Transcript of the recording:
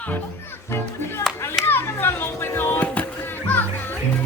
ก็ลงไปนอน